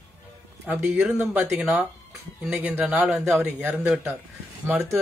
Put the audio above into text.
அப்படி இருந்தும் பார்த்தீங்கன்னா இன்னைக்கு இந்த நாள் வந்து அவர் இறந்து விட்டார். மருத்துவ.